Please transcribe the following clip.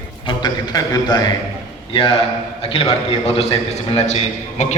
फक्त तिथं बुद्ध आहे. या अखिल भारतीय बौद्ध साहित्य संमेलनाचे मुख्य.